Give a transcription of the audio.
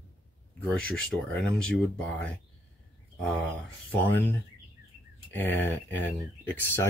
Grocery store items you would buy, fun and exciting.